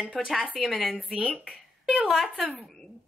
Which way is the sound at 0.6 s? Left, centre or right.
Centre.